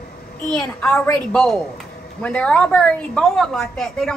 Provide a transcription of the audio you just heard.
in already boiled. When they're already boiled like that, they don't